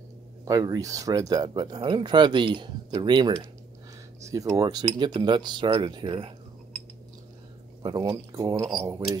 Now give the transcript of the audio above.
Probably rethread that, but I'm going to try the reamer, see if it works. So you can get the nut started here, but it won't go on all the way.